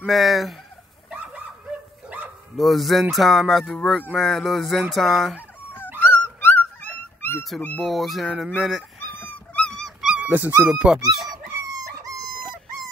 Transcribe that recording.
Man. Little Zen time after work, man. Little Zen time. Get to the balls here in a minute. Listen to the puppies.